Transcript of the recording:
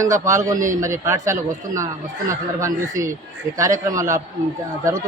పాల్గొని మరి పాఠశాలకు వస్తున్న సందర్భాన్ని చూసి ఈ కార్యక్రమాలు జరుగుతున్న.